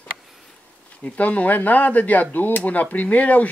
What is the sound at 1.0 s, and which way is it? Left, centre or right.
Speech, left.